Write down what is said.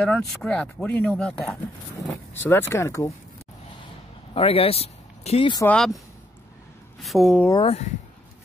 That aren't scrap. What do you know about that? So that's kind of cool. All right, guys. Key fob for